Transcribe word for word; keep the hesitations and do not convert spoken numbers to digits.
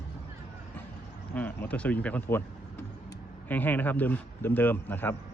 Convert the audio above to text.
อ่ามอเตอร์สวิงแผง control แห้งๆนะครับ เดิมเดิมๆนะครับ